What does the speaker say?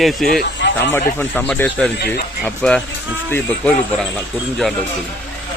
செம்ம டிஃபன், செம்ம டேஸ்ட்டாக இருந்துச்சு. அப்போ முடிச்சுட்டு இப்போ கோயிலுக்கு போகிறாங்களா, குறிஞ்சாண்டவர் கோயில்.